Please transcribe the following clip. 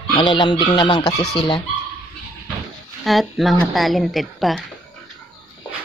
Malalambing naman kasi sila. At mga talented pa.